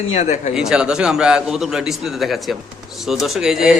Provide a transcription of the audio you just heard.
নিয়ে দেখাই। ইনশাআল্লাহ। দর্শক, আমরা কবুতরগুলো ডিসপ্লেতে দেখাচ্ছি। সো দর্শক, এই যে।